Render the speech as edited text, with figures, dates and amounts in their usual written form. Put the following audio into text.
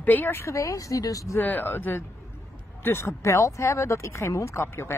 B'ers geweest die dus gebeld hebben dat ik geen mondkapje op heb.